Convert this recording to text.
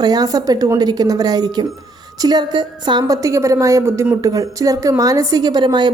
പ്രയാസപ്പെട്ടുകൊണ്ടിരിക്കുന്നവരായിരിക്കും. ചിലർക്ക് സാമ്പത്തികപരമായ ബുദ്ധിമുട്ടുകൾ, ചിലർക്ക് മാനസികപരമായ.